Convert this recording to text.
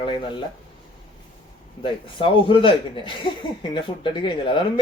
നല്ല ഇതായി, സൗഹൃദമായി. പിന്നെ ഫുഡ് അടി കഴിഞ്ഞാൽ അതാണ്.